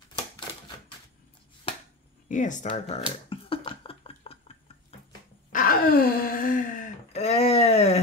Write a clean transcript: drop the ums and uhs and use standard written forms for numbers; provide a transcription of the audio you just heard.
Yeah, star card.